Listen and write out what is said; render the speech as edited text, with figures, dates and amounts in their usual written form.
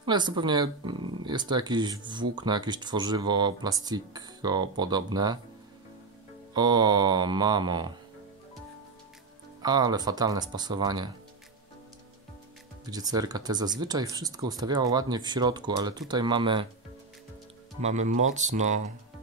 Ale jest to pewnie, jest to jakieś włókno, jakieś tworzywo plastiko podobne. O, mamo. Ale fatalne spasowanie. Gdzie CRKT zazwyczaj wszystko ustawiało ładnie w środku, ale tutaj mamy mocno.